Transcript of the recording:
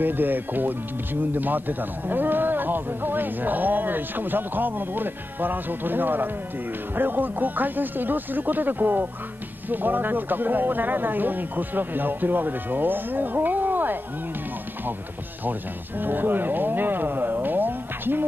でこう自分で回ってたの。カーブの時にね。カーブで、しかもちゃんとカーブのところでバランスを取りながらっていう。あれをこう回転して移動することでこうなんていうか、こうならないようにこうするわけでしょ。やってるわけでしょ。すごい。人間でもカーブとか倒れちゃいますもんね。そうだよ。そうだよ。